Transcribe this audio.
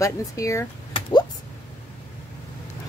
Buttons here. Whoops.